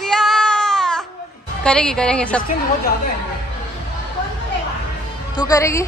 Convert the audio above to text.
करेगी, करेंगे सब। बहुत ज्यादा है। तू करेगी?